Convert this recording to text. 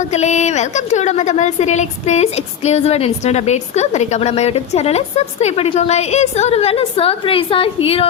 மக்களே, welcome to நம்ம Tamil serial express. Exclusive and instant அப்டேட்ஸ்க்கு மறக்காம நம்ம யூடியூப் சேனலை சப்ஸ்கிரைப் பண்ணிக்கோங்க. எஸ், ஒரு வேளை சர்ப்ரைஸாக ஹீரோ.